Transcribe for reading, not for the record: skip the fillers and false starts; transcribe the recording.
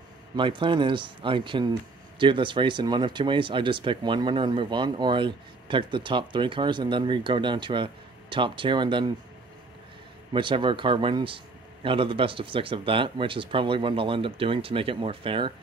My plan is I can do this race in one of two ways. I just pick one winner and move on, or I pick the top three cars and then we go down to a top two, and then whichever car wins out of the best of six of that, which is probably what I'll end up doing to make it more fair.